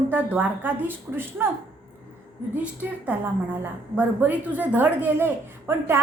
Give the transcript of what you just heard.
कोणता द्वारकाधीश कृष्ण? युधिष्ठिर त्याला म्हणाला, बर्बरी तुझे धड गेले, पण त्या.